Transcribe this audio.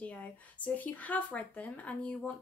So if you have read them and you want